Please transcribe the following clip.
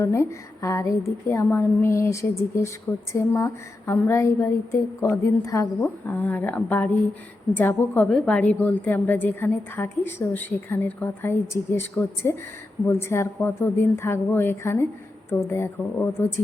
আর এইদিকে আমার মেয়ে এসে জিজ্ঞেস করছে, মা আমরা এই বাড়িতে কদিন থাকবো আর বাড়ি যাব কবে? বাড়ি বলতে আমরা যেখানে থাকি তো সেখানের কথাই জিজ্ঞেস করছে, বলছে আর কতদিন থাকবো এখানে। তো দেখো ও তো।